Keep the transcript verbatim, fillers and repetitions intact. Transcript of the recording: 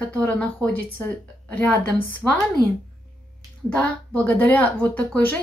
Которая находится рядом с вами, да, благодаря вот такой женщине.